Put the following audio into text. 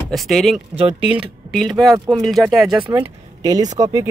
Steering जो tilt पे आपको मिल जाता है एडजस्टमेंट, टेलीस्कोपिक।